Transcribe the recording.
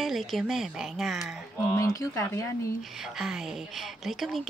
你叫咩名啊？我名叫 Karyani。係，你今年